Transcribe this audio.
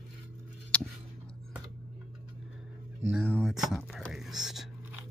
No, it's not priced.